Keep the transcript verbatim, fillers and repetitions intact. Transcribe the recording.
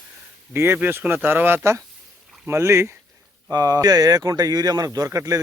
DAP వేసుకున్న తర్వాత మళ్ళీ ఆ, యూరియా వేయకుండా, యూరియా మనకు దొరకట్లేదు.